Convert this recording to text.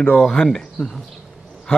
Ɗo hannde.